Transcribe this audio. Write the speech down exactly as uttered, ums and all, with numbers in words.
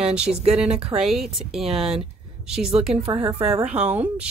And she's good in a crate, and she's looking for her forever home.